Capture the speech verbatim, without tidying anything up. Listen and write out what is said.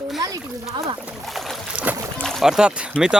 অর্থাৎ মৃত।